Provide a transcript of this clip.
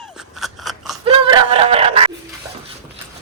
Bro, bro, bro, bro.